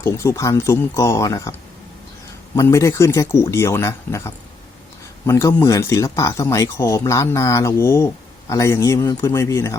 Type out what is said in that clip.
ผงสุพรรณซุ้มกอนะครับ มันไม่ได้ขึ้นแค่กุเดียวนะครับ มันก็เหมือนศิลปะสมัยขอมล้านนาละโวอะไรอย่างนี้เพื่อนๆพี่นะครับ